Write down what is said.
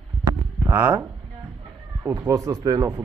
А? От какво се състои едно